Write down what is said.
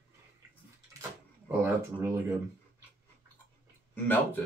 Oh, that's really good. Melted.